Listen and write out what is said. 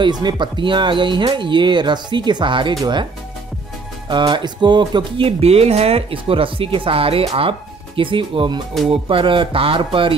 इसमें पत्तियां आ गई हैं। ये रस्सी के सहारे जो है इसको, क्योंकि ये बेल है, इसको रस्सी के सहारे आप किसी ऊपर तार पर।